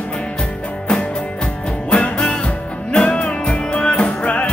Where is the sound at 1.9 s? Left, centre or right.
Left.